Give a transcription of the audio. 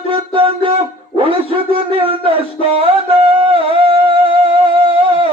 ತಂದೆ ಉಳಿಸಿದ ನಿನ್ನ ಸ್ಥಾನ.